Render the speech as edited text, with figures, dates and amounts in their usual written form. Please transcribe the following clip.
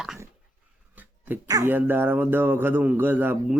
તો કિયા દારામાં 10 વખત ઊંઘ જ આપવું.